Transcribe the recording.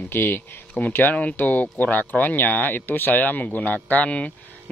Kemudian untuk kurakronnya itu saya menggunakan